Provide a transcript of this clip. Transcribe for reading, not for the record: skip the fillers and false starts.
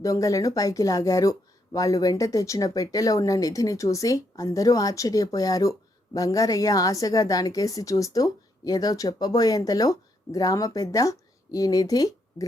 దొంగలను పైకి లాగారు. వాళ్ళు వెంట తెచ్చిన పెట్టెలో ఉన్న నిధిని చూసి అందరూ ఆశ్చర్యపోయారు. బంగారయ్య ఆశగా దానికేసి చూస్తూ ఏదో చెప్పబోయేంతలో గ్రామ పెద్ద, ఈ నిధి